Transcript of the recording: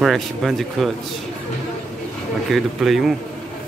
Crash Bandicoot, aquele do Play 1.